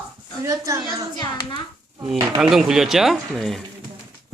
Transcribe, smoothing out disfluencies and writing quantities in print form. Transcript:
굴렸잖아. 않아? 방금 굴렸죠? 네.